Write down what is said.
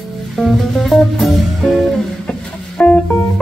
(no speech)